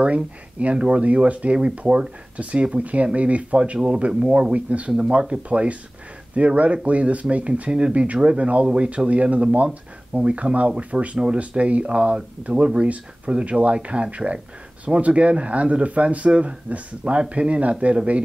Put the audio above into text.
And or the USDA report to see if we can't maybe fudge a little bit more weakness in the marketplace. Theoretically, this may continue to be driven all the way till the end of the month when we come out with first notice day deliveries for the July contract. So once again, on the defensive, this is my opinion, not that of